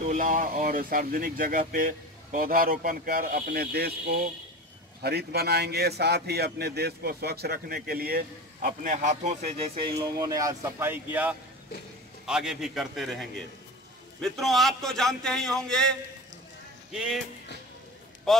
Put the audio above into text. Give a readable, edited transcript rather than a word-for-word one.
टोला और सार्वजनिक जगह पे पौधारोपण कर अपने देश को हरित बनाएंगे। साथ ही अपने देश को स्वच्छ रखने के लिए अपने हाथों से जैसे इन लोगों ने आज सफाई किया, आगे भी करते रहेंगे। मित्रों, आप तो जानते ही होंगे कि।